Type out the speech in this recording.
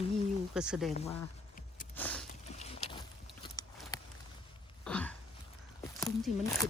มีอยู่ก็แสดงว่า ซุมที่มันขึ้น